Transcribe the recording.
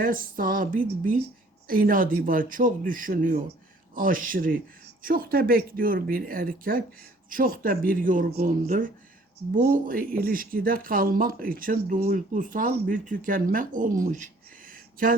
Sabit bir inadı var. Çok düşünüyor. Aşırı. Çok da bekliyor bir erkek. Çok da bir yorgundur. Bu ilişkide kalmak için duygusal bir tükenme olmuş.